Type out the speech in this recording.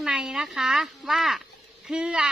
ในนะคะว่าคือ